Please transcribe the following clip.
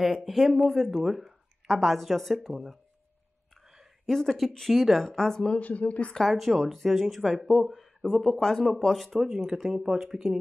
Removedor à base de acetona. Isso daqui tira as manchas em um piscar de olhos. E a gente vai pôr, eu vou pôr quase o meu pote todinho, que eu tenho um pote pequenininho.